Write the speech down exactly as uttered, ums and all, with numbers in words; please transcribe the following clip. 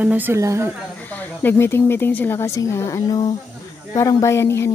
Ano sila, nag-meeting-meeting sila kasi nga, ano, parang bayanihan.